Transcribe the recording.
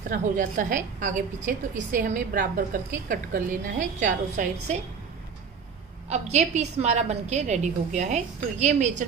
तरह हो जाता है आगे पीछे, तो इसे हमें बराबर करके कट कर लेना है चारों साइड से। अब ये पीस हमारा बनके रेडी हो गया है। तो ये मेजर।